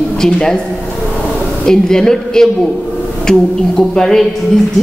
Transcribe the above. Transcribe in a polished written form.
Genders, and they are not able to incorporate these.